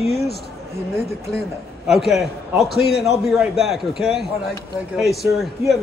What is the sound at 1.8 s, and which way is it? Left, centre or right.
Speech, centre.